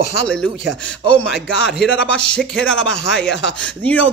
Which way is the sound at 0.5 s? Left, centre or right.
Left.